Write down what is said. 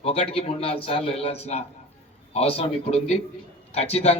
ఒకటికి 3-4 సార్లు వెళ్ళాల్సిన అవసరం ఇప్పుడుంది. ఖచ్చితంగా.